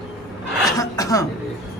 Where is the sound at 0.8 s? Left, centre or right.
Centre.